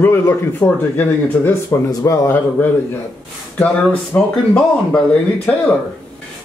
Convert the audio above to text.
Really looking forward to getting into this one as well. I haven't read it yet. Daughter of Smoke and Bone by Laini Taylor.